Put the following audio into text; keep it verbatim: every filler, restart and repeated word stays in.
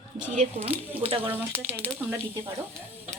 জিরে ফোড়ন, গোটা গরম মশলা চাইলেও তোমরা দিতে পারো।